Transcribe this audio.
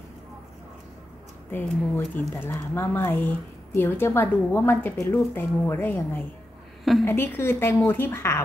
แตงโมจินตลามาใหม่ เดี๋ยวจะมาดูว่ามันจะเป็นรูปแตงโมได้ยังไง อันนี้คือแตงโมที่ผ่า